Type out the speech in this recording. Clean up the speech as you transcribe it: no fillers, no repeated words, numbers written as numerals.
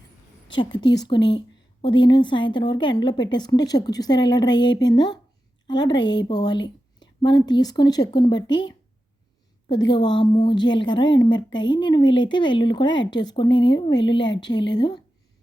చెక్క తీసుకుని ఉదయం నుంచి సాయంత్రం వరకు ఎండలో పెట్టేసుకుంటే చెక్కు చూసారా ఎలా డ్రై అయిపోయిందో, అలా డ్రై అయిపోవాలి. మనం తీసుకునే చెక్కుని బట్టి కొద్దిగా వాము, జీలకర్ర, ఎండుమిరపకాయ, నేను వీలైతే వెల్లుల్లి కూడా యాడ్ చేసుకోండి. నేను వెల్లుల్లి యాడ్ చేయలేదు.